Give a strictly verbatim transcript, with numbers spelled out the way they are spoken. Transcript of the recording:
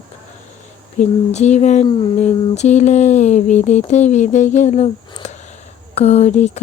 பிஞ்சிவன் நெஞ்சிலே விதைத்த விதைகளும் கோடி.